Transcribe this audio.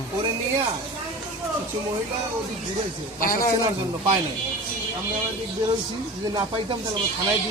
করে নিয়ে কিছু মহিলা ওদিক ঘুরেছে বাসা চেনার জন্য, পায় নাই। আমরা ওদিক বেরোইছি, যদি না পাইতাম তাহলে আমরা থানায়।